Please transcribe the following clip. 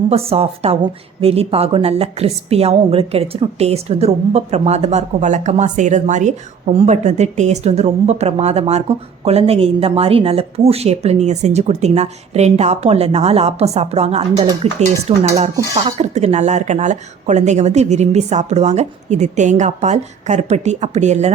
ரொம்ப சாஃப்டாகவும் வெளிப்பாகம் நல்லா கிறிஸ்பியாகவும் உங்களுக்கு கிடைச்சிடும். டேஸ்ட் வந்து ரொம்ப பிரமாதமாக இருக்கும். வழக்கமாக செய்கிறது மாதிரியே ரொம்ப வந்து டேஸ்ட் வந்து ரொம்ப பிரமாதமாக இருக்கும். குழந்தைங்க இந்த மாதிரி நல்ல பூ ஷேப்பில் நீங்கள் செஞ்சு கொடுத்தீங்கன்னா 2 ஆப்பம் இல்லை 4 ஆப்பம் சாப்பிடுவாங்க. அந்தளவுக்கு டேஸ்ட்டும் நல்லாயிருக்கும். பார்க்குறதுக்கு நல்லா இருக்கனால குழந்தைங்க வந்து விரும்பி சாப்பிடுவாங்க. இது தேங்காய் பால், கருப்பட்டி அப்படி இல்லைன்னா.